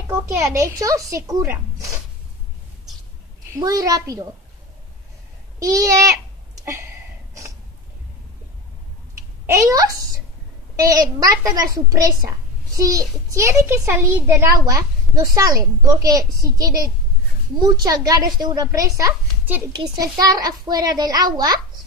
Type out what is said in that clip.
Que han hecho se cura muy rápido. Y ellos matan a su presa. Si tienen que salir del agua, no salen, porque si tienen muchas ganas de una presa, tienen que saltar afuera del agua.